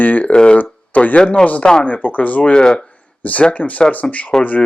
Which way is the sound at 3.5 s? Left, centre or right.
Left.